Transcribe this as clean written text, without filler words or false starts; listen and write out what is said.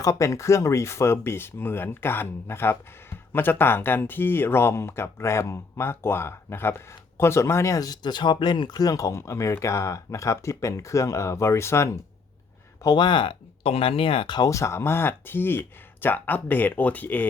ก็เป็นเครื่อง refurbish เหมือนกันนะครับ มันจะต่างกันที่ ROM กับ RAM มากกว่านะครับ คนส่วนมากเนี่ยจะชอบเล่นเครื่องของอเมริกานะครับที่เป็นเครื่องVerizon เพราะว่าตรงนั้นเนี่ยเขาสามารถที่จะอัปเดต OTA.